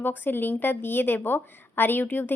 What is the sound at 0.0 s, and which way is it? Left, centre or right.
A woman's voice, left.